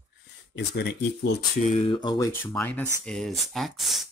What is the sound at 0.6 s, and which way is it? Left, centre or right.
Speech, left.